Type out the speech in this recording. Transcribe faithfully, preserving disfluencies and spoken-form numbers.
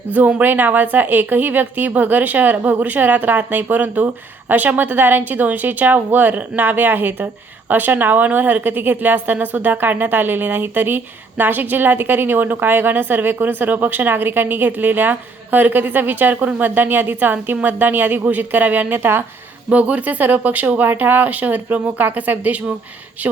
झोंबळे नावाचा एकही व्यक्ती भगर शहर भगूर शहरात राहत नाही, परंतु अशा मतदारांची दोनशेच्या वर नावे आहेत. अशा नावांवर हरकती घेतल्या असताना सुद्धा काढण्यात आलेले नाही. तरी नाशिक जिल्हाधिकारी निवडणूक आयोगानं सर्वे करून सर्वपक्ष नागरिकांनी घेतलेल्या हरकतीचा विचार करून मतदान यादीचा अंतिम मतदान यादी घोषित करावी, अन्यथा भगूरचे सर्वपक्ष उबाठा शहर प्रमुख काकासाहेब देशमुख.